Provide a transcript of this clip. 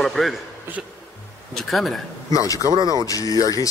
Pra ele? De câmera? Não, de câmera não, de agência.